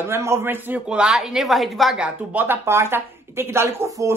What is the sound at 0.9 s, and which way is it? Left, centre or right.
Speech, centre.